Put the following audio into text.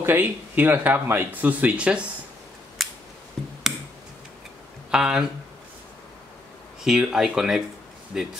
Okay, here I have my two switches, and here I connect the